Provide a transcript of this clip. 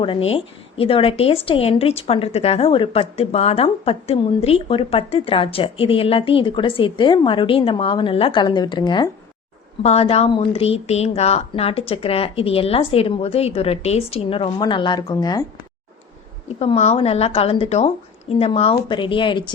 உடனே இதோட டேஸ்ட்டை என்ரிச் பண்ணுறதுக்காக ஒரு 10 பாதாம், 10 முந்திரி, ஒரு 10 திராட்சை, இது எல்லாத்தையும் இது கூட சேர்த்து மறுபடியும் இந்த மாவை நல்லா கலந்து விட்டுருங்க. பாதாம், முந்திரி, தேங்காய், நாட்டு சக்கரை இது எல்லாம் சேரும்போது இதோட டேஸ்ட் இன்னும் ரொம்ப நல்லா இருக்குங்க. இப்போ மாவு நல்லா கலந்துட்டோம். இந்த மாவு இப்போ ரெடி ஆயிடுச்சு.